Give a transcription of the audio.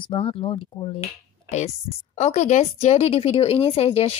Banget loh di kulit, guys. Oke guys, jadi di video ini saya just